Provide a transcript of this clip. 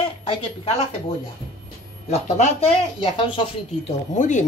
Hay que picar la cebolla, los tomates y hacer un sofritito. Muy bien.